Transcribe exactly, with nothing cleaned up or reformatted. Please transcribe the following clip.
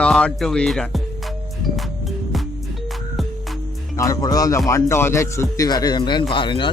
காட்டு வீரன். நான் இப்பொழுது அந்த மண்டபத்தை சுற்றி வருகின்றேன், பாருங்கள்.